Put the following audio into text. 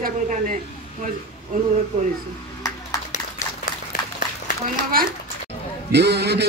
যাবৰ কাৰণে মই অনুৰোধ কৰিছোঁ। ধন্যবাদ।